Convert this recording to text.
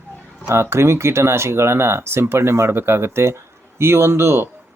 ಕ್ರಿಮಿಕೀಟನಾಶಕಗಳನ್ನು ಸಿಂಪಡಣೆ ಮಾಡಬೇಕಾಗತ್ತೆ. ಈ ಒಂದು.